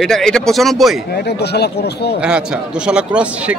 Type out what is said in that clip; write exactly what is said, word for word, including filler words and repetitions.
এটা এটা পঁচানব্বই। এটা দোশালা ক্রস তো। আচ্ছা, দোশালা ক্রস।